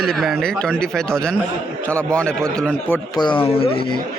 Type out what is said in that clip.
చెప్పానండి, 25,000. చాలా బాగున్నాయి పోతులు. ఇది.